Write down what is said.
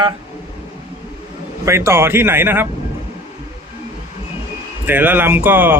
ไปต่อที่ไหนนะครับ แต่ละลำก็